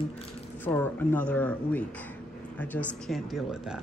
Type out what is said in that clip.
For another week. I just can't deal with that.